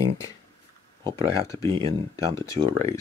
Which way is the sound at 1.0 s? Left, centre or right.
Centre.